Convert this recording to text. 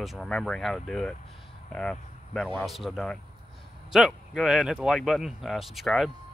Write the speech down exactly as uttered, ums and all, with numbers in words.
Remembering how to do it. Uh, been a while since I've done it. So go ahead and hit the like button, uh, subscribe.